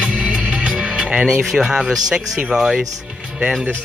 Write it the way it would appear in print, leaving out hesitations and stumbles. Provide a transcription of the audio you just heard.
And if you have a sexy voice, then the